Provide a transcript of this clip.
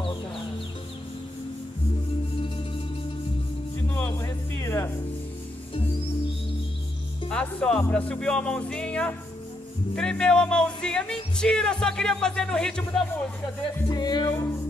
De novo, respira. Assopra, subiu a mãozinha, tremeu a mãozinha. Mentira, só queria fazer no ritmo da música. Desceu.